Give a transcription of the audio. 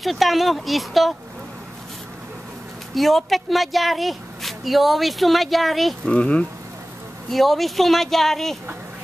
Su tamo isto. I opet Mađari. I ovi su Mađari. I ovi su Mađari.